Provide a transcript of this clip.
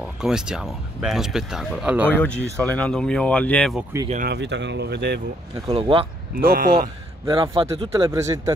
Come stiamo? Bene. Uno spettacolo. Allora, poi oggi sto allenando un mio allievo qui che è una vita che non lo vedevo. Eccolo qua. Dopo verranno fatte tutte le presentazioni.